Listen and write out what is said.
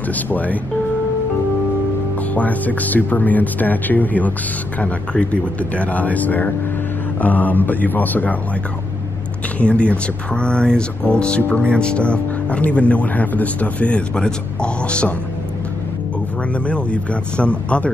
Display. Classic Superman statue. He looks kind of creepy with the dead eyes there. But you've also got like candy and surprise, old Superman stuff. I don't even know what half of this stuff is, but it's awesome. Over in the middle, you've got some other